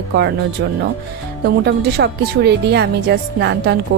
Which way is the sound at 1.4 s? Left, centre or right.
Right.